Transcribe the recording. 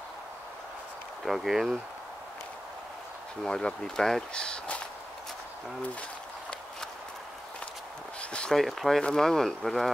Dug in to my lovely beds, and that's the state of play at the moment. But